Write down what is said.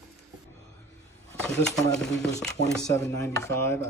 So this one I believe was $27.95.